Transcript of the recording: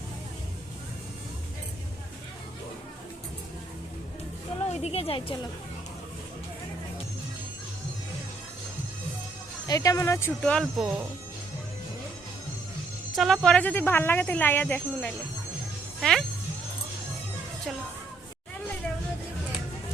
চলো ওইদিকে যাই, চলো। এটা মনে হয় ছোট অল্প। চলো, পরে যদি ভাল লাগে তাহলে আইয়া দেখমু, নাইলে। হ্যাঁ, চলো।